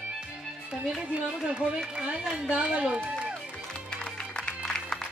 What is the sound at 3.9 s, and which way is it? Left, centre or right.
Music, centre.